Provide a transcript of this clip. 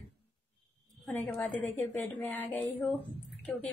होने के बाद ही देखिए बेड में आ गई हूँ, क्योंकि।